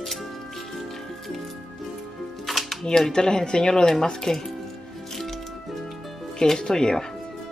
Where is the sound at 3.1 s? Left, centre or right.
Left.